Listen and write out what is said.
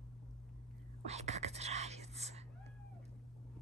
Ой, как нравится.